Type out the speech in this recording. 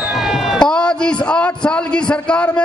आज इस 8 साल की सरकार में।